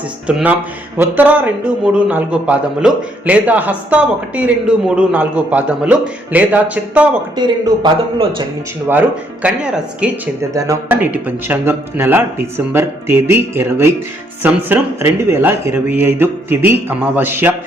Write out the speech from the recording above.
ఇస్తున్నాం. ఉత్తర 2, 3, 4 పాదములు లేదా హస్త 1, 2, 3, 4 పాదములు లేదా చిత్త 1, 2 పాదములో జన్మించిన వారు కన్యారాశికి చెందిదనం. నేటి పంచాంగం నెల డిసెంబర్ తేదీ 20 సంవత్సరం 2025 తిథి అమావాస్య.